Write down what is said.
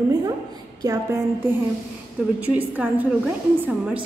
में हम क्या पहनते हैं? तो बच्चों, इसका आंसर होगा इन समर्स।